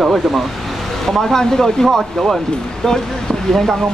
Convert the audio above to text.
为什么？我们来看这个计划纸的问题，这是前几天刚公。